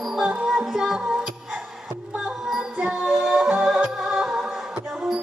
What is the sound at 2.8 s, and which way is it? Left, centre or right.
Music, centre.